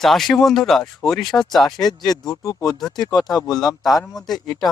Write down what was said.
চাষি বন্ধুরা, সরিষা চাষের যে দুটো পদ্ধতির কথা বললাম তার মধ্যে এটা